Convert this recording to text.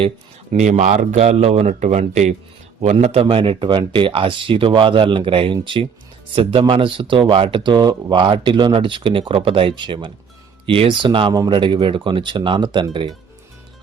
నీ మార్గాల్లో ఉన్నటువంటి ఉన్నతమైనటువంటి ఆశీర్వాదాలను గ్రహించి సిద్ధ మనసుతో వాటిలో నడుచుకునే కృప దయచేయమని యేసు నామములో అడిగి వేడుకొనుచున్నాను తండ్రి.